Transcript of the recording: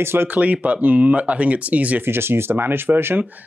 locally, but I think it's easier if you just use the managed version.